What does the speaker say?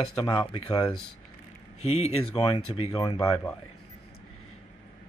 Test him out because he is going to be going bye-bye.